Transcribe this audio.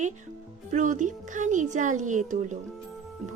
প্রদীপখানি জ্বালিয়ে তোলো।